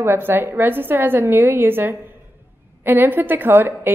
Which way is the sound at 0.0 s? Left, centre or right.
Right.